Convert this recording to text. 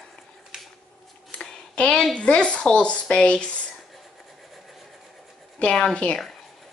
And this whole space down here.